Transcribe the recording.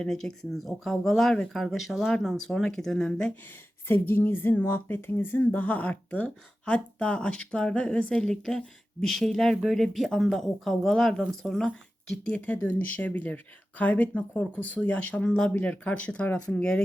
Evleneceksiniz. O kavgalar ve kargaşalardan sonraki dönemde sevginizin, muhabbetinizin daha arttığı, hatta aşklarda özellikle bir şeyler böyle bir anda o kavgalardan sonra ciddiyete dönüşebilir. Kaybetme korkusu yaşanılabilir. Karşı tarafın gerek.